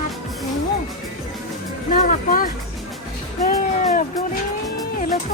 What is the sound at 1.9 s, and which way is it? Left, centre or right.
Speech, left.